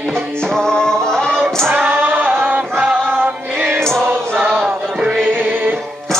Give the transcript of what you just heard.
So come, come, ye wolves of the breed.